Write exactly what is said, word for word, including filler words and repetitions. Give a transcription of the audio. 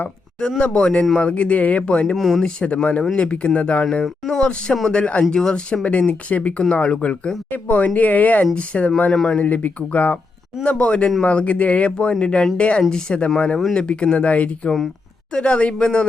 മുതിർന്ന പൗരന്മാർക്ക് ഇത് ഏഴ് പോയിന്റ് മൂന്ന് ശതമാനവും ലഭിക്കുന്നതാണ്. മൂന്ന് വർഷം മുതൽ അഞ്ച് വർഷം വരെ നിക്ഷേപിക്കുന്ന ആളുകൾക്ക് ഏഴ് പോയിന്റ് ഏഴ് അഞ്ച് ശതമാനമാണ് ലഭിക്കുക. മുതിർന്ന പൗരന്മാർക്ക് ഇത് ഏഴ് പോയിന്റ് രണ്ട് അഞ്ച് ശതമാനവും ലഭിക്കുന്നതായിരിക്കും. അടുത്തൊരു അറിയിപ്പ് എന്ന്.